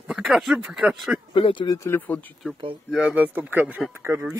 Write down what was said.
Покажи, покажи. Блять, у меня телефон чуть не упал. Я на стоп-кадре покажу.